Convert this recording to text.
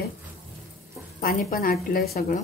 पाणी पण आटलंय सगळं.